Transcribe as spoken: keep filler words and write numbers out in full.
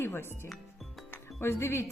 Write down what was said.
Ось дивіться.